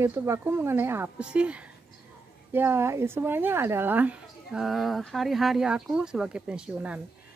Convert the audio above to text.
YouTube aku mengenai apa sih? Ya, sebenarnya adalah hari-hari aku sebagai pensiunan.